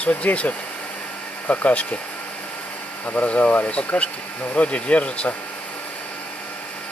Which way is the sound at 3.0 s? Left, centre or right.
Left.